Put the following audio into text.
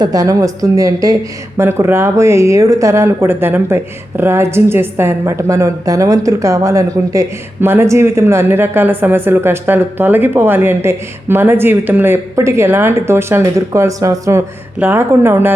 ధనం వస్తుంది అంటే మనకు రాబోయే 7 తరాలు కూడా ధనంపై రాజ్యం చేస్తాయన్నమాట. మనం ధనవంతులు కావాలనుకుంటే మన జీవితంలో అన్ని రకాల సమస్యలు కష్టాలు తొలగిపోవాలి అంటే మన జీవితంలో ఎప్పటికీ ఎలాంటి దోషాలను ఎదుర్కోవాల్సిన అవసరం రాకుండా ఉండాలి.